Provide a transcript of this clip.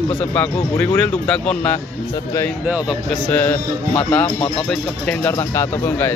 Sémpé aku guri guril dukdak bonna. Sé train dé odokké sé mata, mata dé danger dang katopé guys.